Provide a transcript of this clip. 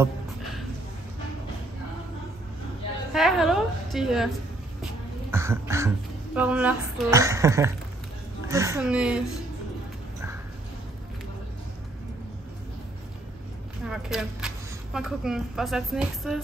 Hey, hallo? Die hier. Warum lachst du? Bitte nicht. Ja, okay. Mal gucken, was als nächstes.